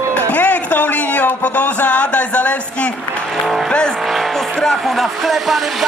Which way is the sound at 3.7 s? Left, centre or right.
Centre.